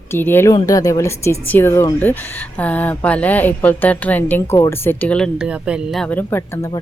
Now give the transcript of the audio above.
മെറ്റീരിയലും ഉണ്ട്, അതേപോലെ സ്റ്റിച്ച് ചെയ്തതുമുണ്ട്. പല ഇപ്പോഴത്തെ ട്രെൻഡിങ് കോഡ് സെറ്റുകളുണ്ട്. അപ്പോൾ എല്ലാവരും പെട്ടെന്ന്.